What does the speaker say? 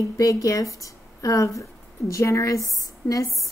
Big gift of generousness.